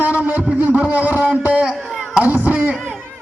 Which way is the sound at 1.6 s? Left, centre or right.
Centre.